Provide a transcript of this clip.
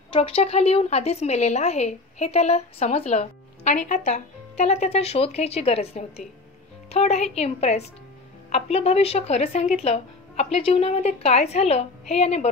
ट्रकच्या खाली येऊन आधीच मेलेला आहे हे त्याला समजलं आणि आता त्याला त्याचा शोध घ्यायची गरज नव्हती. थर्ड आहे इम्प्रेस्ड. आपलं भविष्य खरं सांगितलं, आपल्या जीवनामध्ये काय झालं हे याने.